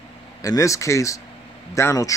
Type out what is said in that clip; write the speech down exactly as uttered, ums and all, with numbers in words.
In this case, Donald